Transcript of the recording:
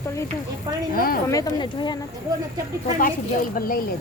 તો લીધું. તો મેં તમને જોયા નથી. તો પાછી જોઈ લઈ લે.